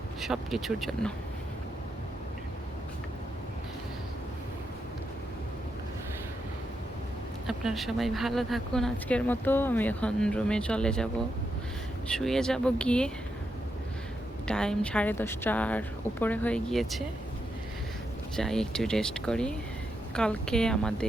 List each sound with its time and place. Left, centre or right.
0.2 s speech: centre
7.4 s speech: centre
14.4 s speech: centre
18.3 s speech: centre